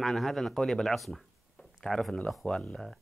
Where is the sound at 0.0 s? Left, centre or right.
Centre.